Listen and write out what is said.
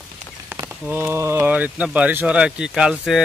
और इतना बारिश हो रहा है कि कल से।